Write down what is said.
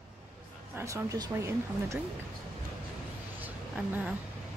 So I'm just waiting, having a drink. And now.